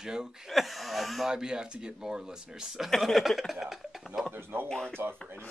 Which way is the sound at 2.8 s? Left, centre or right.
Centre.